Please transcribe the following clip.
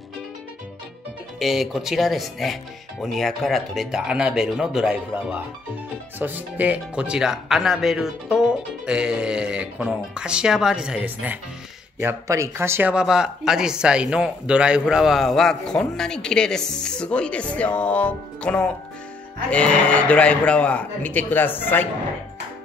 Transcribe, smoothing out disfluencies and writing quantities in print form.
こちらですね、お庭から採れたアナベルのドライフラワー。そしてこちらアナベルと、このカシアバアジサイですね。やっぱりカシアババアジサイのドライフラワーはこんなに綺麗です。すごいですよ。この、ドライフラワー見てください。